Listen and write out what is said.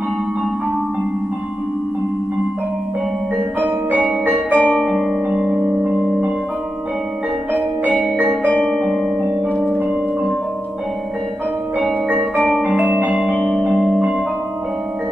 (no speech)